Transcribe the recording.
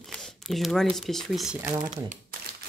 Et je vois les spéciaux ici. Alors, attendez.